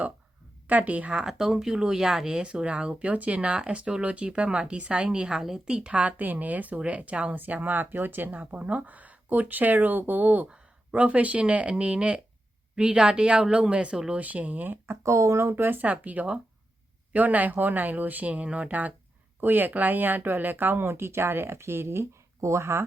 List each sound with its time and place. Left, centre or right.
0.7 s speech: right
1.1 s speech: centre
2.4 s speech: right
5.9 s speech: right
14.2 s speech: right
15.0 s speech: right
20.8 s speech: right
22.4 s speech: right